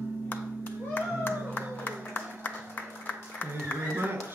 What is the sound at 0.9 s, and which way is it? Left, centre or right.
Music, left.